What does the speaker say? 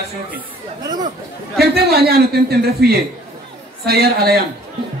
Ken témoigner ano ten, ten refu ye Sayer a leyan.